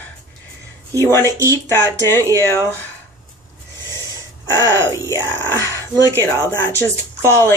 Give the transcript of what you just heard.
You want to eat that, don't you? Oh, yeah. Look at all that just falling.